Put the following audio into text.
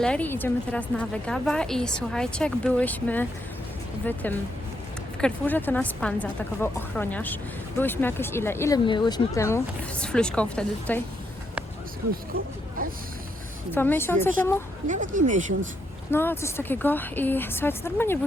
Galerii idziemy teraz na Vegaba i słuchajcie, jak byłyśmy w Carrefourze, to nas pan zaatakował, ochroniarz. Byłyśmy jakieś ile? Ile my byłyśmy temu z Fluśką wtedy tutaj? Z Kluską? 2 miesiące temu? Nawet nie miesiąc. No, coś takiego. I słuchajcie, normalnie był